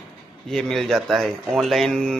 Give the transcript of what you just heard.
ये मिल जाता है। ऑनलाइन।